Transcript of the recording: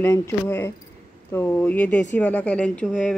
Kalanchoe है, तो ये देसी वाला कैलेंचू है।